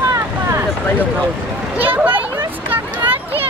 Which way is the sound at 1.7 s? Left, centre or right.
Right.